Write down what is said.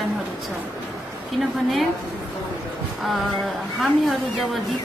छ, किनभने हामीहरू जब।